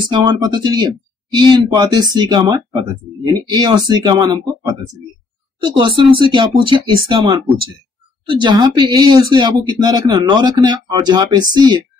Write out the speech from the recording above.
इसका मान पता चल गया, ए अनुपात सी का मान पता चल गया, यानी ए और सी का मान हमको पता चल गया। तो क्वेश्चन हमसे क्या पूछे, इसका मान पूछे। तो जहां पे ए है उसको आपको कितना रखना है, 9 रखना है, और जहां पे सी है।